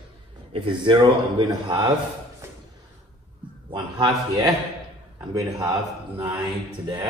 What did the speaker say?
If it's 0, I'm going to have 1/2 here. I'm going to have 9 to the